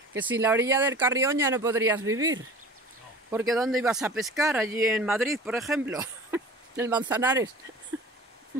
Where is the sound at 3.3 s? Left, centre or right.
Centre.